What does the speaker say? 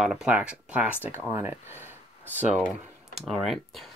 Lot of plastic on it. So, all right.